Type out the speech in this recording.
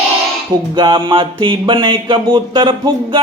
ફુગ્ગામાંથી બને કબૂતર, ફુગ્ગા.